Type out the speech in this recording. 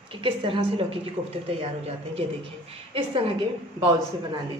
कि किस तरह से लौकी के कोफ्ते तैयार हो जाते हैं। ये देखें, इस तरह के बाउल से बना लीजिए।